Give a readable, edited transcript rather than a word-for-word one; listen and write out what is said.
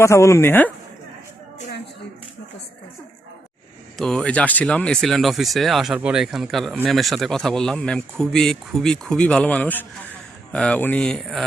কথা বলুন নি, হ্যাঁ। তো এই যে আসছিলাম এসিল্যান্ড অফিসে, আসার পরে এখানকার ম্যামের সাথে কথা বললাম। ম্যাম খুবই খুবই খুবই ভালো মানুষ। উনি